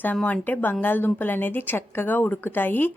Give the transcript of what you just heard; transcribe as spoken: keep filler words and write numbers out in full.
అంటే బంగాళదుంపలు అనేది చక్కగా ఉడుకుతాయి.